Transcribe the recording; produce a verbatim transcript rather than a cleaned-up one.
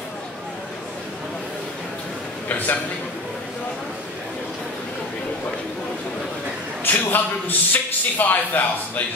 Go seventy. two hundred and sixty-five thousand, ladies.